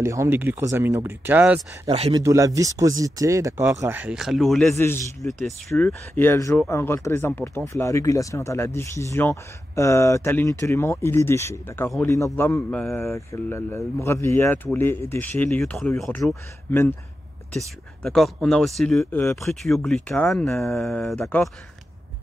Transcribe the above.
عليهم les glycosaminoglycanes، راح يمدوا la viscosité, d'accord, راح يخلوه لزج le tissu et elle joue un rôle très important في la régulation تاع la diffusion تاع les nutriments et les déchets, d'accord. هو اللي ينظم المغذيات و les déchets اللي يدخلوا ويخرجوا من tissu. D'accord. On a aussi le protéoglycane, d'accord.